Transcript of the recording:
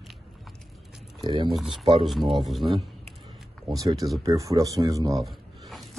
Queremos disparos novos, né? Com certeza, perfurações novas.